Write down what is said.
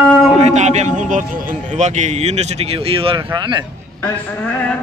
तो अभी हम हूँ बहुत वाकी यूनिवर्सिटी की ये खड़ा ना।